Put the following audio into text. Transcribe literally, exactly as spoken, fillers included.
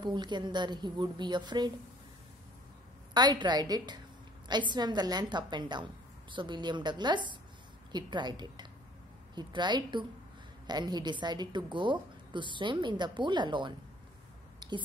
Pool के अंदर, he would be afraid. I tried it. I swam the length up and down. So William Douglas, he tried it. He tried to and he decided to go to swim in the pool alone. He